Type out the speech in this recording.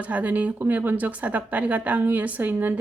자더니 꿈에 본즉 사닥다리가 땅 위에 서 있는데.